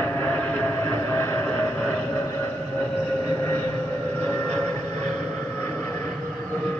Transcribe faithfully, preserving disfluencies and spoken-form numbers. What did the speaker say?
(no speech)